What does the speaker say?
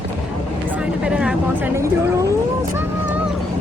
Sertab Erener konserine gidiyoruz.